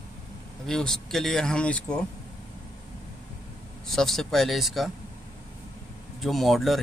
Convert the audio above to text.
अभी उसके लिए हम इसको सबसे पहले इसका जो मॉडलर।